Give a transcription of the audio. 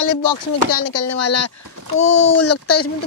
वाले बॉक्स में क्या निकलने वाला है। ओ लगता है इसमें तो।